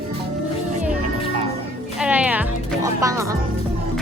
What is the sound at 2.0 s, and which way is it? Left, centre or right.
Speech, centre.